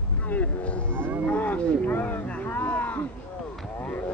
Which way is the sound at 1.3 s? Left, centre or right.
Left.